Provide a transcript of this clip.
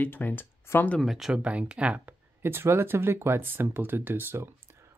Statement from the Metro Bank app. It's relatively quite simple to do so.